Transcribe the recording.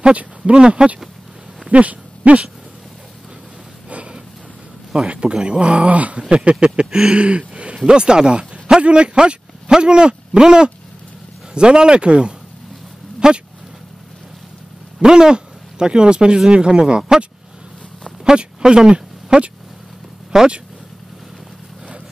Chodź, Bruno, chodź. Bierz, bierz. O, jak pogonił. O. Do stada. Chodź, Brunek, chodź. Chodź, Bruno, Bruno. Za daleko ją. Chodź. Bruno. Tak ją rozpędził, że nie wyhamowała. Chodź. Chodź, chodź do mnie. Chodź. Chodź.